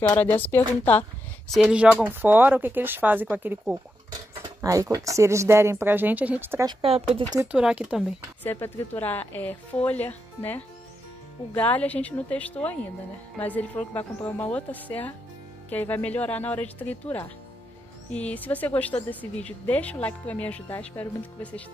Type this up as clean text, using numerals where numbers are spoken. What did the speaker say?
Hora dessa perguntar se eles jogam fora, o que que eles fazem com aquele coco. Aí, se eles derem pra gente, a gente traz pra poder triturar aqui também. Se é pra triturar folha, né? O galho a gente não testou ainda, né? Mas ele falou que vai comprar uma outra serra, que aí vai melhorar na hora de triturar. E se você gostou desse vídeo, deixa o like pra me ajudar. Espero muito que vocês